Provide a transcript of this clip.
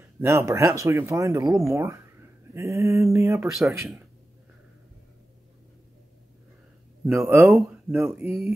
Now, perhaps we can find a little more in the upper section. No O, no E.